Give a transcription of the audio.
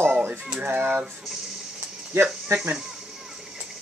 If you have... Yep, Pikmin.